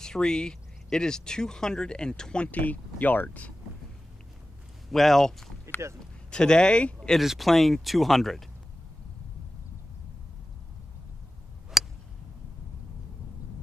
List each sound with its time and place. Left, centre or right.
0.0 s speech: centre; by 3.5 s left
4.9 s speech: centre
5.7 s a sound: right
6.3 s speech: centre
11.7 s tick: centre